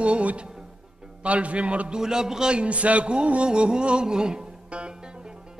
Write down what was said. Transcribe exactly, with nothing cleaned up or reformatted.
طال في مرض ولا بغى ينساكم.